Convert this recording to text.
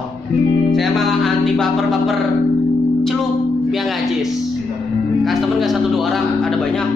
Saya mah anti baper-baper celup, ya nggak Cis? Customer nggak satu dua orang, ada banyak.